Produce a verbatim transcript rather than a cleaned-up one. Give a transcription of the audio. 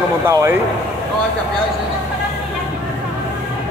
Montado ahí. No, hay que cambiar.